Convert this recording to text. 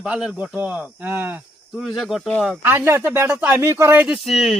বালের ঘটক। হ্যাঁ। তুমি যে ঘটক। আইনা তো বেটা তো আমি করাই দিছি।